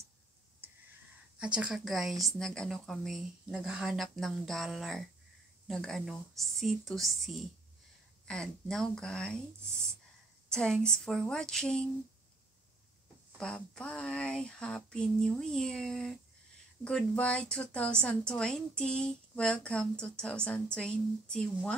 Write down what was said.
At saka guys, nag-ano kami, naghahanap ng dollar. Nag-ano, C to C. And now guys, thanks for watching. Bye-bye. Happy New Year. Goodbye 2020. Welcome 2021.